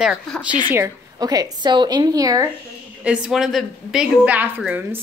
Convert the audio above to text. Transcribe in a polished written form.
There, she's here. Okay, so in here is one of the big bathrooms.